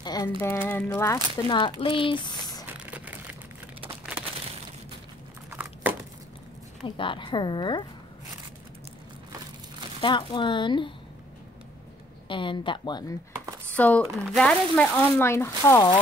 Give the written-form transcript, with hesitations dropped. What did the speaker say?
And then last but not least, I got her. That one and that one. So that is my online haul.